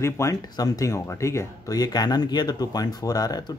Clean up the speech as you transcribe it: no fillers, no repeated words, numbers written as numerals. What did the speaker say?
3 point something होगा, ठीक है। तो ये कैनन की है तो 2.4 आ रहा है, तो।